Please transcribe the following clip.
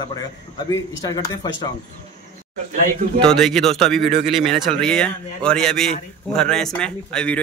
पड़ेगा। अभी स्टार्ट करते हैं फर्स्ट राउंड। तो देखिए दोस्तों अभी वीडियो के लिए मेहनत चल रही है और ये अभी भर रहे हैं इसमें। अभी वीडियो।